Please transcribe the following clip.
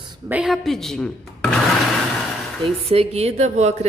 Bem rapidinho. Em seguida, vou acrescentar